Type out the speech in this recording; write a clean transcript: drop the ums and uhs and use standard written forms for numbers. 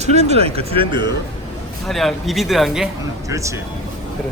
트렌드라니까, 트렌드. 화려한 vivid한 게? 그렇지.